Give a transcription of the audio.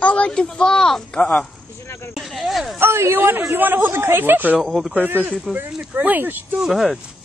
I like the frog. Uh-uh. Oh, you want to hold the crayfish? You want to hold the crayfish, Ethan? Wait. Go ahead.